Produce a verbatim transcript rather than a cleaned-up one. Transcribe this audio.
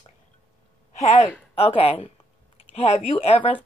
Have, okay. Have you ever